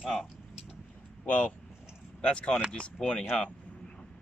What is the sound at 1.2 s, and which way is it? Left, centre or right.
Speech, left.